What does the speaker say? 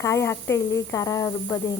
ಕಾಯಿ ಹಾಕ್ತೆ ಇಲ್ಲಿ ಖಾರ ರುಬ್ಬೋದು.